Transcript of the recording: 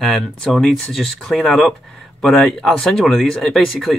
So I need to just clean that up. But I'll send you one of these. And it basically,